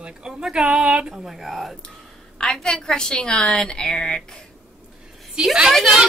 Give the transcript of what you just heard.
Like, oh my god. Oh my god. I've been crushing on Eric. See, I know.